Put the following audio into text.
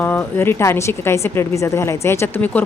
रिठा आणि शिकेकाई सेपरेट भिजत घालायचं. ह्याच्यात तुम्ही.